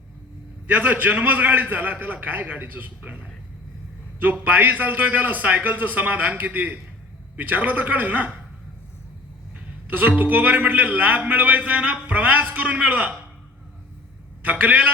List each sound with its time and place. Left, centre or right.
0.7 s a man's voice: right
9.6 s a man's voice: right
14.4 s a man's voice: right